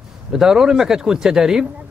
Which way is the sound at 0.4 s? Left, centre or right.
Centre.